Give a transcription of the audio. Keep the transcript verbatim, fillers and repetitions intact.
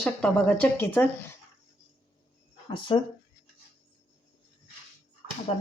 शकता बघा चक्कीचं असं. आता.